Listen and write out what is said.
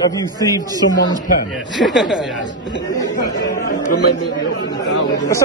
Have you thieved someone's pen? Yes. Yes.